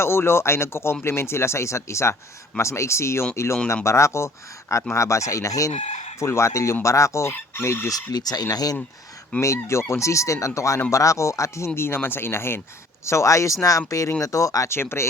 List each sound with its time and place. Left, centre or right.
0.0 s speech: left
7.3 s chicken: left
8.1 s speech: left
9.4 s speech: left
13.1 s speech: left
14.7 s speech: left